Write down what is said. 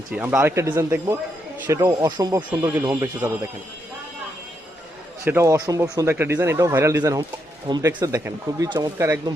আমরা আরেকটা ডিজাইন দেখবো, সেটাও অসম্ভব সুন্দর কিন্তু হোমটেক্সের চাদর দেখেন, সেটাও অসম্ভব সুন্দর একটা ডিজাইন, এটাও ভাইরাল ডিজাইন হোমটেক্সের দেখেন, খুবই চমৎকার, একদম।